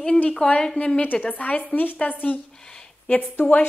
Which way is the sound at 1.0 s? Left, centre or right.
Left.